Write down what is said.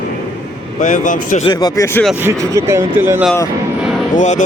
Powiem wam szczerze, chyba pierwszy raz w życiu czekałem tyle na ładowanie.